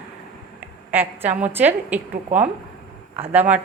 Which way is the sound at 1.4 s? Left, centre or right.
Centre.